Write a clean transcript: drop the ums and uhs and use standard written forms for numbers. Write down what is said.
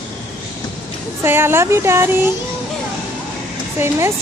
Say, I love you, Daddy. Say, miss.